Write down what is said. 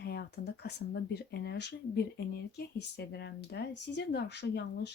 Həyatında Kasımda bir enerji, bir energiya hiss edirəm də. Sizə qarşı yanlış.